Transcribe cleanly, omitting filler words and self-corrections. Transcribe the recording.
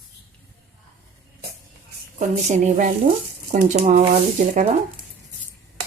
కొన్ని శనగబ్యాళ్ళు, కొంచెం ఆవాలు, జీలకర్ర.